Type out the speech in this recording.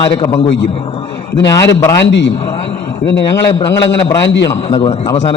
ആരൊക്കെ പങ്കുവയ്ക്കും, ഇതിനെ ആര് ബ്രാൻഡ് ചെയ്യും, ഇതിനെ ഞങ്ങളെങ്ങനെ ബ്രാൻഡ് ചെയ്യണം എന്നൊക്കെ. അവസാനം.